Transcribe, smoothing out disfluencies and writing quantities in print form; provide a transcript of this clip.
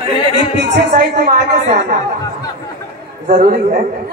ये पीछे से आई, तुम आगे से आना जरूरी है।